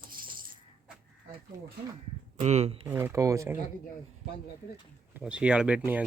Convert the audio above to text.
અહીંયા કવો છે ને. તો શિયાળ બેટની આ.